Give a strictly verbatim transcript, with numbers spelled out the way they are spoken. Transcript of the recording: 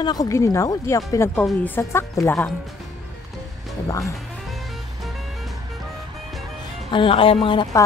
Ako gininaw, di ako pinagpawisan. Sakto lang. Diba? Ano na kaya mga napa